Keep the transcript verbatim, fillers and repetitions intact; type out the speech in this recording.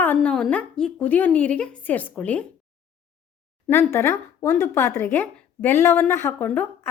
ಅನ್ನವನ್ನು ಈ ಕುದಿಯೋ ನೀರಿಗೆ ಸೇರಿಸ್ಕೊಳ್ಳಿ. ನಂತರ ಒಂದು ಪಾತ್ರೆಗೆ ಬೆಲ್ಲವನ್ನು ಹಾಕ್ಕೊಂಡು.